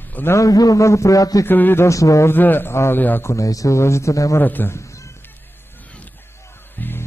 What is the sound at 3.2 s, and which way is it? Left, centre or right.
A man's voice, left.